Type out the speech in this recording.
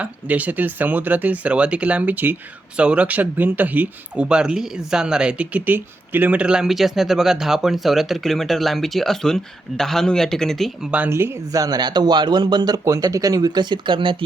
देशातील समुद्रातील सर्वाधिक लांबीची संरक्षक भिंत ही उभारली जाणार आहे. ती किती किलोमीटर लांबीची असणार? तर बघा, 10.74 किलोमीटर लांबीची असून डहाणू या ठिकाणी ती बांधली जाणार आहे. आता वाढवण बंदर कोणत्या ठिकाणी विकसित करण्यात?